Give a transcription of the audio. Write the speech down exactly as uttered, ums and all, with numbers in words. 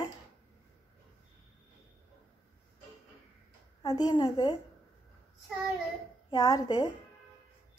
அது என்னது? யாருது?